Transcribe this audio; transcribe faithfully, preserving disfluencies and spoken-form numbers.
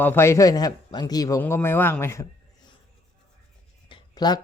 ออภัยด้วยนะครับ บางทีผมก็ไม่ว่างไหมครับ พระ